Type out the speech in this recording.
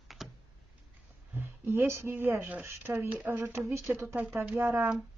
Jeśli wierzysz, czyli rzeczywiście tutaj ta wiara.